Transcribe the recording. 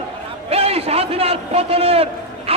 এই হাসিনার পতনের।